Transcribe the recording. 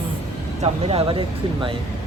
จำไม่ได้ว่าได้ขึ้นไหม